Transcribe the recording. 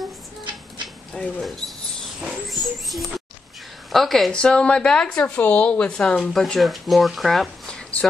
Okay, so my bags are full with a bunch of more crap. So.